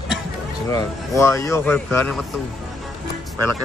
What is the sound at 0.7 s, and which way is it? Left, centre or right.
Speech, centre.